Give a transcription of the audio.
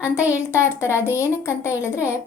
ಅಂತ ಹೇಳ್ತಾ ಇರ್ತಾರೆ. ಅದು ಏನಕ್ಕಂತ ಹೇಳಿದ್ರೆ.